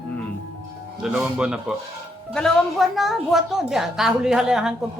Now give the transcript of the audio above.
2 buwan na po. 2 buwan na, buhat to. Di, kahuli-halihan ko.